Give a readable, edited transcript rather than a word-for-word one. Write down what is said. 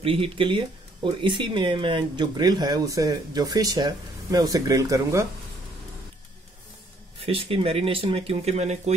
Pre heat के लिए, और इसी में मैं जो ग्रिल है उसे, जो फिश है मैं उसे ग्रिल करूंगा। फिश की मैरिनेशन में क्योंकि मैंने कोई